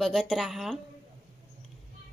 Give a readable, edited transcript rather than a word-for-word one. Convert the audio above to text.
बघत राहा.